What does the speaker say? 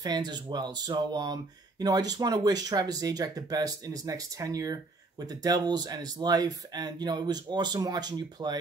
Fans as well. So, you know, I just want to wish Travis Zajac the best in his next tenure with the Devils and his life. And, you know, it was awesome watching you play.